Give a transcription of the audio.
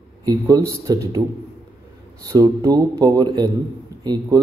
equals 32. So 2 power n equals